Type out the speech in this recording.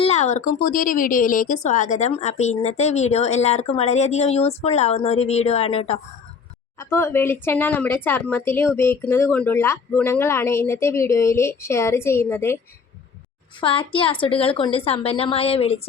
എല്ലാവർക്കും പുതിയൊരു വീഡിയോയിലേക്ക് സ്വാഗതം. അപ്പോൾ ഇന്നത്തെ വീഡിയോ എല്ലാവർക്കും വളരെയധികം യൂസ്ഫുൾ ആവുന്ന ഒരു വീഡിയോ ആണ് കേട്ടോ. അപ്പോൾ വെളിച്ചെണ്ണ നമ്മുടെ ചർമ്മത്തിൽ ഉപയോഗിക്കുന്നത് കൊണ്ടുള്ള ഗുണങ്ങളാണ് ഇന്നത്തെ വീഡിയോയിൽ ഷെയർ ചെയ്യുന്നത്. ഫാറ്റി ആസിഡുകൾ കൊണ്ട് സമ്പന്നമായ വെളിച്ചെണ്ണ.